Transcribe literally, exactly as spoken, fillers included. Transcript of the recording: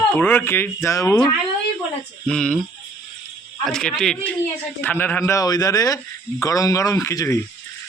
পুরো ক্রেডিট জামাইবাবু। জামাইবাবুই বলেছে। হুম, আজকে ট্রিট। ঠান্ডা ঠান্ডা ওয়েদারে গরম গরম খিচুড়ি।